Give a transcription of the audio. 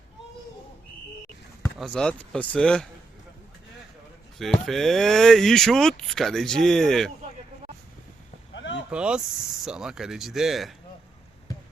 Azat pası. Zeyfe iyi şut. Kaleci. İyi pas ama kaleci de.